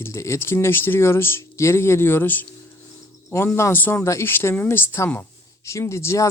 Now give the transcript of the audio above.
Etkinleştiriyoruz. Geri geliyoruz. Ondan sonra işlemimiz tamam. Şimdi cihaz